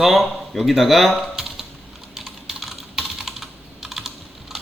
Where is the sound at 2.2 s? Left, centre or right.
Centre.